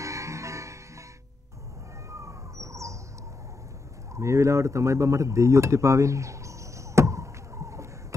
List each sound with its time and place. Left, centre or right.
0.0 s music: right
2.0 s bird: right
4.1 s a sound: right